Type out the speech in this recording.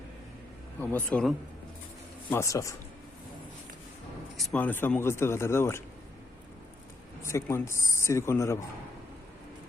Ama sorun masraf. İsmail Ustam'ın kızdığı kadar da var. Sekman silikonlara bak.